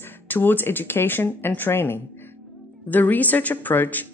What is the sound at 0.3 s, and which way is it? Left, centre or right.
Speech, left.